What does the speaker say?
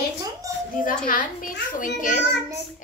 These are handmade sewing kits.